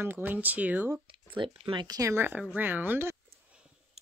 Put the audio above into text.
I'm going to flip my camera around.